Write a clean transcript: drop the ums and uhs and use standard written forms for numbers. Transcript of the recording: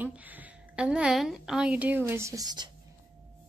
And then all you do is just